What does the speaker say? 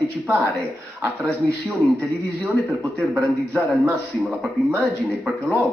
Partecipare a trasmissioni in televisione per poter brandizzare al massimo la propria immagine, il proprio logo.